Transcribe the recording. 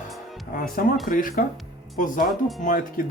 А сама кришка позаду має такі